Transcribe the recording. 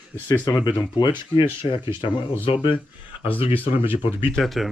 Z tej strony będą półeczki jeszcze, jakieś tam ozdoby, a z drugiej strony będzie podbite.